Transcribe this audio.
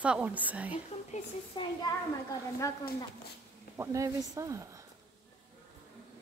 That one say? Encompasses saying, oh my god, I'm not going that way. What name is that?